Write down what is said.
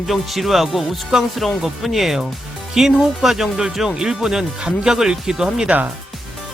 종종 지루하고 우스꽝스러운 것뿐이에요. 긴 호흡 과정들 중 일부는 감각을 잃기도 합니다.